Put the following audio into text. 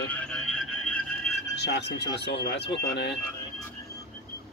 شخص می‌تونه صحبت بکنه.